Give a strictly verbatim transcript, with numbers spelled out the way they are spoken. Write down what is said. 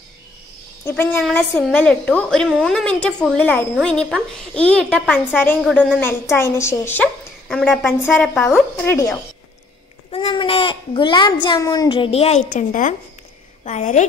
ഇപ്പം ഞങ്ങൾ സിമ്മിലിട്ടു. ഒരു മൂന്ന് മിനിറ്റ് ഫുള്ളിലായിരുന്നു. ഇനിയിപ്പം ഈ ഇട്ട പഞ്ചസാരയും കൂടെ ഒന്ന് മെൽറ്റായതിനു ശേഷം നമ്മുടെ പഞ്ചസാരപ്പാവും റെഡിയാവും. അപ്പം നമ്മുടെ ഗുലാബ് ജാമുൻ റെഡി ആയിട്ടുണ്ട്. വളരെ